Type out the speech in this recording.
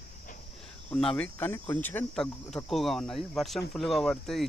ఉన్నవి, కానీ కొంచెం తక్కువగా ఉన్నాయి. వర్షం ఫుల్గా పడితే ఈ